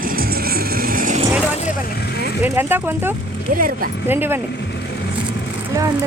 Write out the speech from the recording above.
రెండు వంతులు ఇవ్వండి. రెండు ఎంత ఒక వంతు? 20 రూపాయలు. రెండు ఇవ్వండి. హలో.